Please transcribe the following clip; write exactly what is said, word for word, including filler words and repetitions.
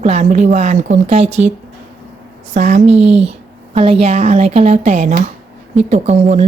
หลานบริวารคนใกล้ชิด สามีภรรยาอะไรก็แล้วแต่เนาะวิตกกังวล